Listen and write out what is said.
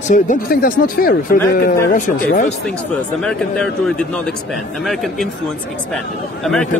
So don't you think that's not fair for the Russians, right? First things first, American territory did not expand. American influence expanded. American